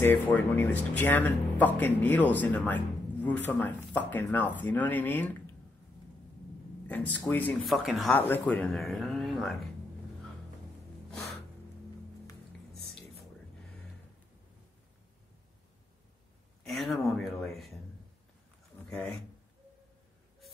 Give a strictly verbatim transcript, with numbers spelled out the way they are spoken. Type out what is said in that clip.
Safe word when he was jamming fucking needles into my roof of my fucking mouth, you know what I mean? And squeezing fucking hot liquid in there, you know what I mean? Like, safe word. Animal mutilation, okay?